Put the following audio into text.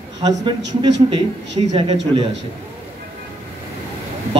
Husband ছুটে ছুটে সেই জায়গায় চলে আসে।